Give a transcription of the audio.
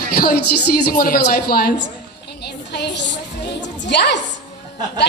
She's using one of her lifelines. An Empire State. Yes!